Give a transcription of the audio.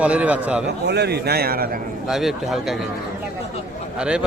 কলেরই বাচ্চা হবে। কলেরই নাই আর। লাভি একটু হালকা কিন্তু। আর এই।